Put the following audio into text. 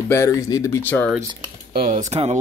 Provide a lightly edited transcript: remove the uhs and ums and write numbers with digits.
Batteries need to be charged. It's kind of